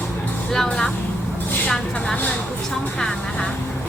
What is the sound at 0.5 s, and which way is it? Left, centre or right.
A woman's voice, centre.